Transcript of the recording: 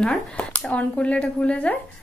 On করলে এটা খুলে যায়।